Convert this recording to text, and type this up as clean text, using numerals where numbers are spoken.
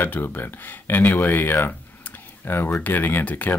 To have been. Anyway, we're getting into